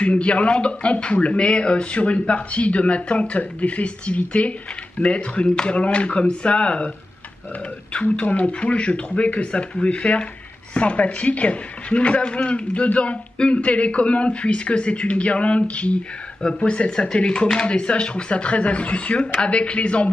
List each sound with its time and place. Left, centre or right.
0.0 s speech: left
7.9 s speech: left